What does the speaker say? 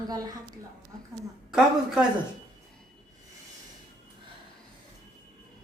अंगाला हात लावू नका ना. का बरं, काय झालं?